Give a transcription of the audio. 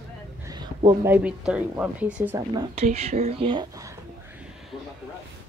Well, maybe 3 one pieces. I'm not too sure yet.